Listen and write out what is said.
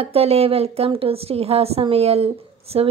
மக்களே, welcome to Sriha சமையல். So